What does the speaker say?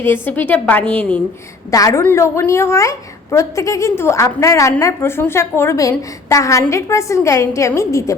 রেসিপিটা বানিয়ে নিন, দারুণ লোভনীয় হয়। প্রত্যেকে কিন্তু আপনার রান্নার প্রশংসা করবেন, তা 100% গ্যারেন্টি আমি দিতে।